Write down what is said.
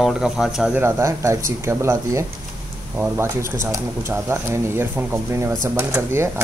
Volt का fast charger आता है, टाइप सी केबल आती है और बाकी उसके साथ में कुछ आता है नहीं। ईयरफोन कंपनी ने वैसे बंद कर दिए।